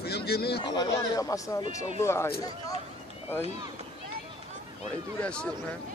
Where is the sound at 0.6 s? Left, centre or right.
Centre.